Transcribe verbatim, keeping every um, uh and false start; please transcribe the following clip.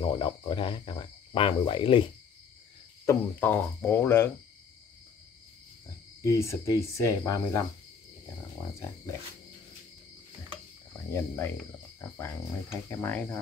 Nồi độc cối đá các bạn, ba mươi bảy ly, tum to bố lớn, Iseki C ba mươi lăm. Các bạn quan sát đẹp. Các bạn nhìn đây các bạn mới thấy cái máy nó.